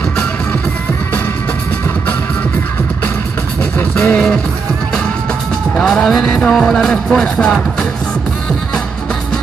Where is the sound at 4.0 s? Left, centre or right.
Centre.